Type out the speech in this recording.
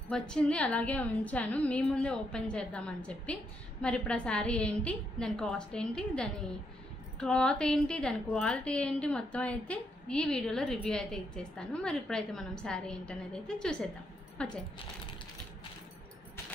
వచ్చింది అలాగే ఉంచాను, మీ ముందే ఓపెన్ చేద్దామని చెప్పి. మరి ఇప్పుడు ఆ శారీ ఏంటి, దాని కాస్ట్ ఏంటి, దాని క్లాత్ ఏంటి, దాని క్వాలిటీ ఏంటి, మొత్తం అయితే ఈ వీడియోలో రివ్యూ అయితే ఇచ్చేస్తాను. మరి ఇప్పుడైతే మనం శారీ ఏంటనేది అయితే చూసేద్దాం. వచ్చే.